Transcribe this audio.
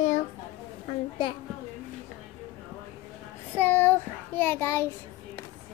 And there. So yeah, guys.